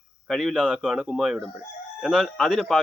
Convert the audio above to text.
കഴിവില്ലാതാക്കുകയാണ് കുമ്മായം ഇടുമ്പോൾ. എന്നാൽ അതിന്